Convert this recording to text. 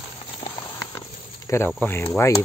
Cái đầu có hàng quá vậy.